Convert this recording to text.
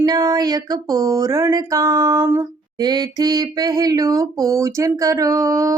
વિનાયક પૂરણ કામ. તેથી પહેલું પૂજન કરો.